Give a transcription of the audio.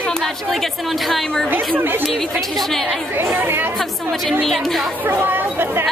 Magically gets in on time, or we can maybe petition it. I have so much in me, and